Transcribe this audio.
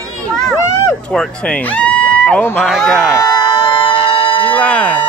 Twerk team. Oh my God. You lying.